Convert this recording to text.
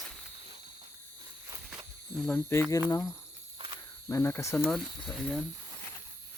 Walang tigil, no? May nakasunod. So ayan.